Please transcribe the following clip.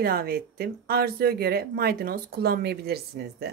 İlave ettim. Arzuya göre maydanoz kullanmayabilirsiniz de.